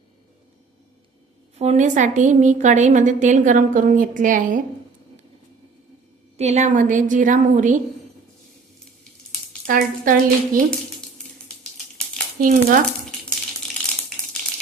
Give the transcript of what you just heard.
फोडणीसाठी मी कढईमध्ये तेल गरम करून घेतले आहे. तेलामध्ये जिरा, मोहरी तळली की हिंग.